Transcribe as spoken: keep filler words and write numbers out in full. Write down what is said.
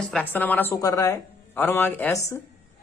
Fraction हमारा show कर रहा है और हमारा एस।